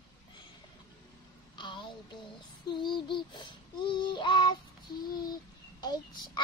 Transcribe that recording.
A, B, C, D, E, F, G, H,